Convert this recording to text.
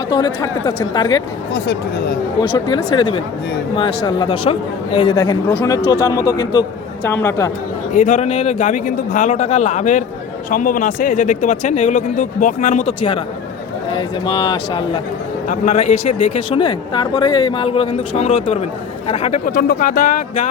কত হলে ছাড়তে চাচ্ছেন টার্গেট? 65 দাদা। 65 হলে ছেড়ে দিবেন। মাশাআল্লাহ। দর্শক, এই যে দেখেন রসুনের চোচার মতো কিন্তু চামড়াটা, এই ধরনের গাভী কিন্তু ভালো টাকা লাভের সম্ভাবনা আছে। এই যে দেখতে পাচ্ছেন, এগুলো কিন্তু বকনার মতো চেহারা। এই যে মাশাআল্লাহ, আপনারা এসে দেখে শুনে তারপরে এই মালগুলো কিন্তু সংগ্রহ করতে পারবেন। আর হাটে প্রচণ্ড কাদা।